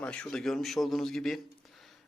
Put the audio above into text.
Hemen şurada görmüş olduğunuz gibi.